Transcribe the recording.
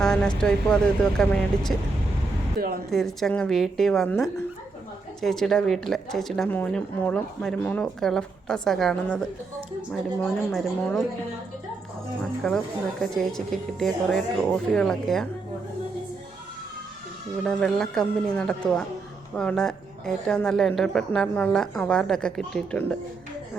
നെസ്റ്റോയിപ്പോൾ അത് ഇതൊക്കെ മേടിച്ച് തിരിച്ചങ്ങ് വീട്ടിൽ വന്ന് ചേച്ചിയുടെ വീട്ടിൽ ചേച്ചിയുടെ മോനും മോളും മരുമോളും ഒക്കെയുള്ള ഫോട്ടോസാണ് കാണുന്നത്. മരുമോനും മരുമോളും മക്കളും ഇതൊക്കെ ചേച്ചിക്ക് കിട്ടിയ കുറേ ട്രോഫികളൊക്കെയാണ്. ഇവിടെ വെള്ളക്കമ്പനി നടത്തുക. അപ്പോൾ അവിടെ ഏറ്റവും നല്ല എന്റർപ്രണറിനുള്ള അവാർഡൊക്കെ കിട്ടിയിട്ടുണ്ട്.